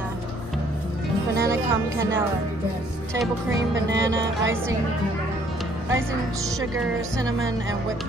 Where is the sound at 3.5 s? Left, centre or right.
Right.